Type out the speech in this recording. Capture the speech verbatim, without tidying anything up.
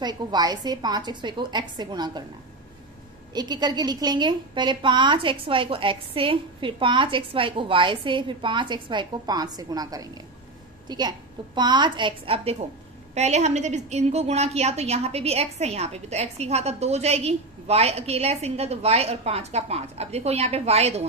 Y को y से, पांच एक्स वाई को x से गुणा करना है। एक एक करके लिख लेंगे। पहले पांच एक्स वाई को x से, फिर पांच एक्स वाई को y से, फिर पांच एक्स वाई को पांच से गुणा करेंगे। ठीक है, तो पांच एक्स, अब देखो पहले हमने जब इनको गुणा किया तो यहाँ पे भी x है, यहाँ पे भी, तो x की घात अब दो हो जाएगी, y अकेला है सिंगल तो y और पांच का पांच। अब देखो यहाँ पे y दो।